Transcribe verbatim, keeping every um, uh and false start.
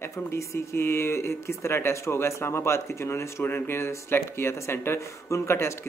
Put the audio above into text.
F M D C के किस तरह टेस्ट होगा, इस्लामाबाद के जिन्होंने स्टूडेंट ने सेलेक्ट किया था सेंटर, उनका टेस्ट।